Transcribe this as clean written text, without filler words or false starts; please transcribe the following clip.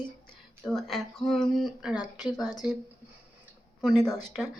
তো এখন রাত্রি বাজে 9:45।